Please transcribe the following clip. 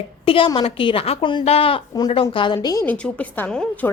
గట్టిగా మనకి రాకుండా ఉండడం కాదండి, నేను చూపిస్తాను చూడండి.